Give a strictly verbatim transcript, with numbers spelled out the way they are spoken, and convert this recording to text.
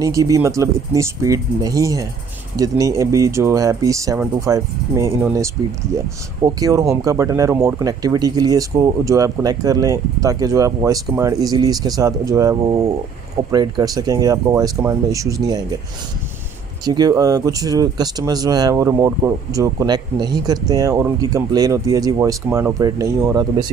की भी मतलब इतनी स्पीड नहीं है जितनी अभी जो है P seven to five में इन्होंने स्पीड दी है। ओके और होम का बटन है रिमोट कनेक्टिविटी के लिए, इसको जो है आप कनेक्ट कर लें ताकि जो है आप voice command easily इसके साथ जो है वो ऑपरेट कर सकेंगे, आपको वॉइस कमांड में इश्यूज़ नहीं आएंगे। क्योंकि कुछ कस्टमर्स जो हैं वो रिमोट को जो कनेक्ट नहीं करते हैं और उनकी कंप्लेन होती है जी voice command operate नहीं हो रहा, तो बेसिकली।